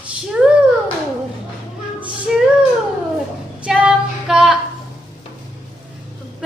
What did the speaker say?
Syur, syur, jongkok.